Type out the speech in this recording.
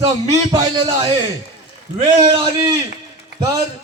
मी पाहिलेलं आहे. वेळ आली तर.